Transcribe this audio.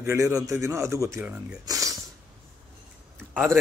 ಗೆಳೆಯರು ಅಂತ ಇದೀನೋ ಅದು ಗೊತ್ತಿಲ್ಲ ನನಗೆ. ಆದರೆ.